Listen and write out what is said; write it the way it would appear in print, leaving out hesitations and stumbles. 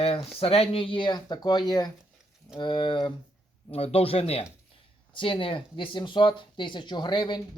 Середньої такої довжини. Ціни 800 тисяч гривень.